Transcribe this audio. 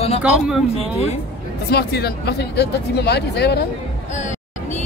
Gomme Idee. Das macht ihr dann, die malt ihr selber dann? Nee.